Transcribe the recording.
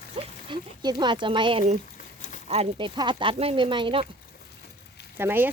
คิดฮอดสมัยอันไปผ่าตัดมาใหม่ๆ เนาะ สมัยยาย